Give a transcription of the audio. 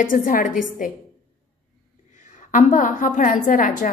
झाड दिसते. आंबा हा फळांचा राजा.